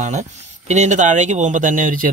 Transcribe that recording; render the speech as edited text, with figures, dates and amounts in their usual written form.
പിന്നെ ഇതിന്റെ താഴേക്ക് പോകുമ്പോൾ തന്നെ ഒരു ചെറിയ